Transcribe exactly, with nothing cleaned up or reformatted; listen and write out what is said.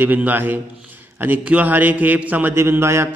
मध्यबिंदू आहे आणि क्यू हा रेख एफचा मध्यबिंदू आहे.